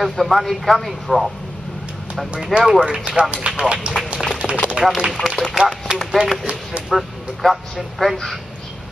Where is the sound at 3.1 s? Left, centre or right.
Right.